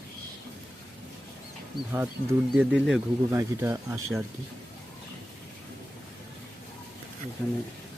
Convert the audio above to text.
ভাত দূর দিয়ে দিলে ঘুঘু পাখিটা আসে আর কি। এখানে।